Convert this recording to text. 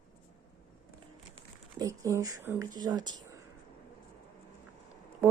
Bekleyin, şunu bir düzelteyim.